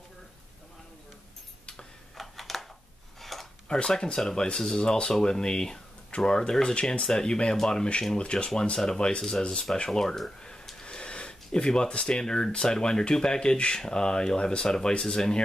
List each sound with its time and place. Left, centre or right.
2.1 s a sound: centre
3.6 s speech: centre
8.2 s speech: left
8.5 s speech: centre
9.8 s speech: centre
10.8 s a sound: left
12.5 s speech: centre